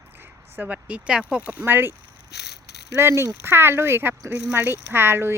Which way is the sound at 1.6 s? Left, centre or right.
Right.